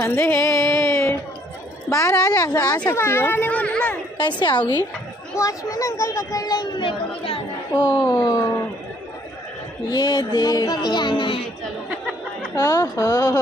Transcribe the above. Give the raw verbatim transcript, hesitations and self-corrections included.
बंद है, बाहर आ जा आ सकती हो। कैसे आओगी? वॉचमैन अंकल पकड़ लेंगे, मेरे को भी जाना है। ओ ये देखो, ओहो।